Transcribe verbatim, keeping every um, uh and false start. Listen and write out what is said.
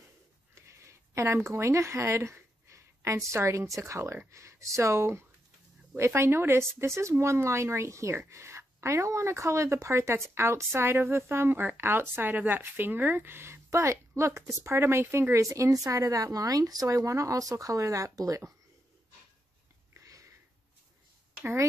And I'm going ahead and starting to color. So if I notice, this is one line right here. I don't want to color the part that's outside of the thumb or outside of that finger, but look, this part of my finger is inside of that line, so I want to also color that blue. All right.